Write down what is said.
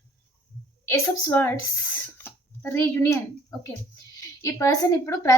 Ace of Swords, reunion. Okay, ఈ person ఇప్పుడు.